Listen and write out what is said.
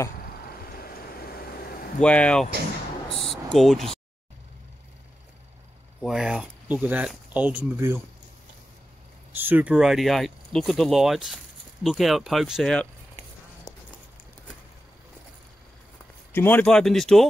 Wow, it's gorgeous. Wow, look at that Oldsmobile Super 88. Look at the lights. Look how it pokes out. Do you mind if I open this door?